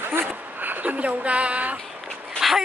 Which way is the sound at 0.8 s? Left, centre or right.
Right.